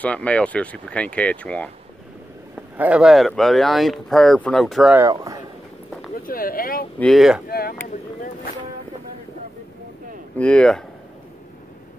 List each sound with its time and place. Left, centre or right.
0.0 s speech: centre
2.8 s speech: centre
6.1 s a sound: left
7.0 s speech: centre
7.4 s speech: left
10.3 s speech: centre